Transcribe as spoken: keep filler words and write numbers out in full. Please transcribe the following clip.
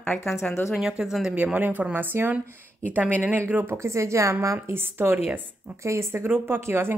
Alcanzando Sueño, que es donde enviamos la información, y también en el grupo que se llama Historias. Ok, este grupo aquí vas a